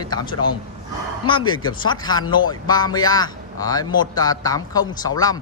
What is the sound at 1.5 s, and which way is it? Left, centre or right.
Speech, centre.